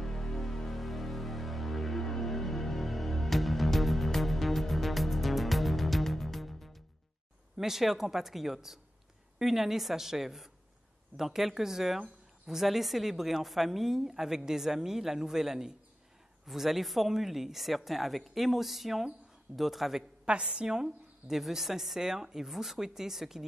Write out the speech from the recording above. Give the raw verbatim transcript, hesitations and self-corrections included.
Mes chers compatriotes, une année s'achève. Dans quelques heures, vous allez célébrer en famille, avec des amis, la nouvelle année. Vous allez formuler, certains avec émotion, d'autres avec passion, des vœux sincères et vous souhaiter ce qu'il